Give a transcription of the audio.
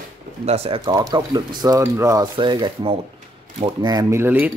Chúng ta sẽ có cốc đựng sơn RC-1 1000 ml.